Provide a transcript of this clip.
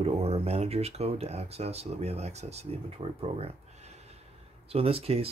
Or a manager's code to access so that we have access to the inventory program. So in this case,